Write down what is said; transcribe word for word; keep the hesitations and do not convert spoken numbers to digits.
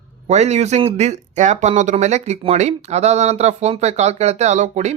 While using the app ಅನ್ನೋದ್ರ ಮೇಲೆ click ಮಾಡಿ. ಅದಾದ ನಂತರ ಫೋನ್ಪೇ ಕಾಲ್ ಕೇಳುತ್ತೆ, ಅಲೋ ಕೊಡಿ.